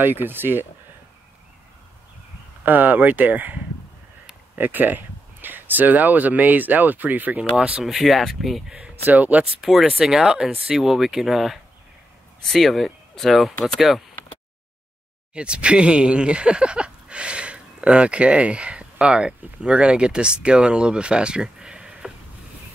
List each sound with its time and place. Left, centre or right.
0.0 s speech: right
2.6 s speech: right
4.6 s speech: right
7.8 s speech: centre
8.6 s speech: centre
9.0 s speech: right
9.5 s speech: centre
15.3 s speech: centre